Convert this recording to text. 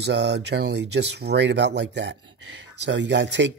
Generally just right about like that. So you got to take